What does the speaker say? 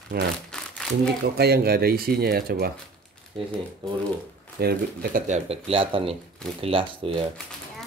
Nah, ini kok kayak nggak ada isinya ya, coba. Sini, sini, tunggu dulu. Biar lebih dekat ya, biar kelihatan nih. Ini gelas tuh ya.